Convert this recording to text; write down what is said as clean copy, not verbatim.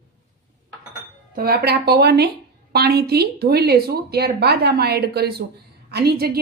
તો હવે આપણે આ પૌવાને પાણીથી ધોઈ લેશું, ત્યારબાદ આમાં એડ કરીશું. આની જગ્યાએ.